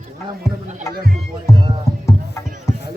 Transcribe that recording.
என்ன முன்ன பின்ன கல்யாணத்துக்கு போனீங்களா?